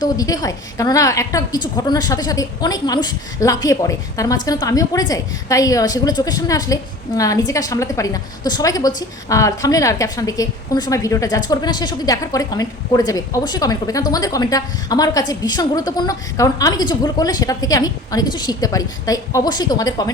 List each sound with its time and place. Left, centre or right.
0.0 s a woman's voice: centre